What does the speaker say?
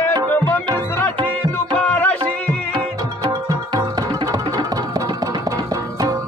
کومه مصره چې دوباره شي.